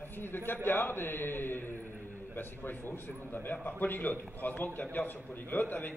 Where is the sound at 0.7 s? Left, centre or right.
Left.